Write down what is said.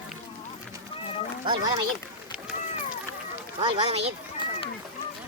போல் போத மயிர், போல் போத மயிர்.